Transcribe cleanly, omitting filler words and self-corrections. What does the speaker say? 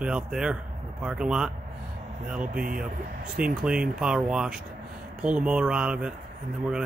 Out there in the parking lot. That'll be steam cleaned, power washed, pull the motor out of it, and then we're going to